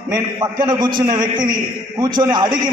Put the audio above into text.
నేను పక్కన కూర్చున్న వ్యక్తిని కూర్చొని అడిగి.